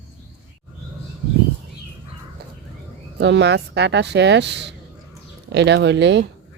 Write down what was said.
তো মাছ কাটা শেষ, এটা হইলেই।